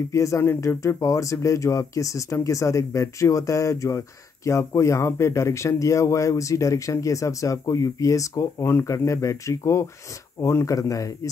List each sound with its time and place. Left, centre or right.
0.1 s speech: left